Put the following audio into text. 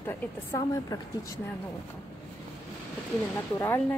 Это самая практичная норка. Вот именно натуральная.